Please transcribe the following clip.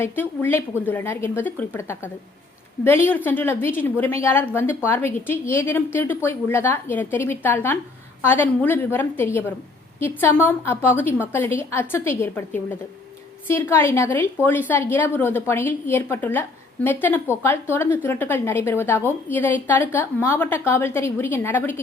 உள்ளே புகுந்துள்ளனர் என்பது குறிப்பிடத்தக்கது. வெளியூர் சென்றுள்ள வீட்டின் உரிமையாளர் வந்து பார்வையிட்டு ஏதேனும் திருட்டு போய் உள்ளதா என தெரிவித்தால்தான் அதன் முழு விவரம் தெரியவரும். இச்சம்பவம் அப்பகுதி மக்களிடையே அச்சத்தை ஏற்படுத்தியுள்ளது. சீர்காழி நகரில் போலீசார் இரவு ரோந்து பணியில் ஏற்பட்டுள்ள மெத்தன போக்கால் தொடர்ந்து திருட்டுகள் நடைபெறுவதாகவும் இதனை தடுக்க மாவட்ட காவல்துறை உரிய நடவடிக்கை.